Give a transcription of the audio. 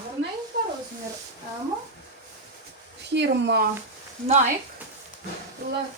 Гарненька, розмір М. Фірма Nike.